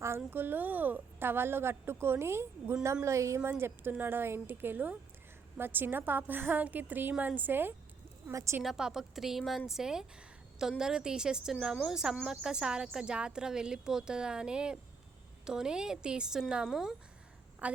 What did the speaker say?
Uncle టవల్లో కట్టుకొని గుండంలో వేయమని చెప్తున్నాడు ఎంటికలు. మా చిన్న పాపకి 3 మంత్సే, మా చిన్న పాపకి 3 మంత్సే. తొందరగా తీసేస్తున్నాము. సమ్మక్క సారక్క జాతర వెళ్ళిపోతుందనే తోనే తీస్తున్నాము. అది.